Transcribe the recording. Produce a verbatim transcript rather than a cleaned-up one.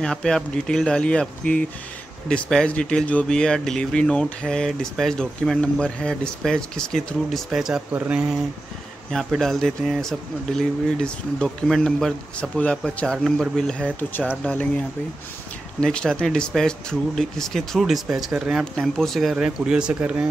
यहाँ पे आप डिटेल डालिए, आपकी डिस्पैच डिटेल जो भी है, डिलीवरी नोट है, dispatch document number है, डिस्पैच किसके थ्रू डिस्पैच आप कर रहे हैं यहाँ पे डाल देते हैं। सब delivery document number, suppose आपका चार नंबर बिल है तो चार डालेंगे यहाँ पे। नेक्स्ट आते हैं डिस्पैच थ्रू, किसके थ्रू डिस्पैच कर रहे हैं आप, टेम्पो से कर रहे हैं, कुरियर से कर रहे हैं।